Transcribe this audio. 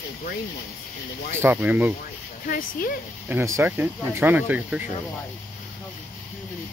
The green ones and the white. Stop, Liam, move. Can I see it? In a second. I'm trying to take a picture of it.